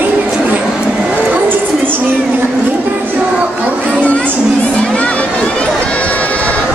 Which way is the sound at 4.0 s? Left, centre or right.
Centre.